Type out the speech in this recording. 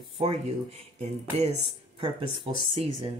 for you in this purposeful season.